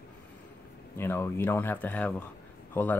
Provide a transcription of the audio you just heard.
You know, you don't have to have a whole lot.